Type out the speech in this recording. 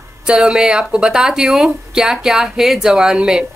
चलो मैं आपको बताती हूँ क्या क्या है जवान में।